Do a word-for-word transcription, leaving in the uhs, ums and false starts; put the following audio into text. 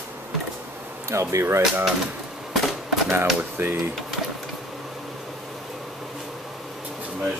I'll be right on now with the, the measure.